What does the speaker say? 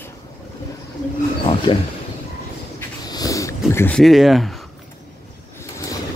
Okay. You can see there.